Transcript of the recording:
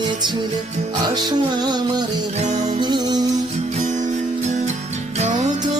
ছিলে আশা আমার রঙে।